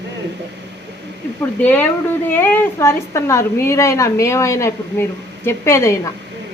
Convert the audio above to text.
ఇప్పుడు దేవుడినే స్మరిస్తున్నారు మీరైనా మేమైనా, ఇప్పుడు మీరు చెప్పేదైనా.